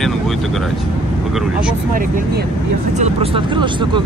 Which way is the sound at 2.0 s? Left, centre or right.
Right.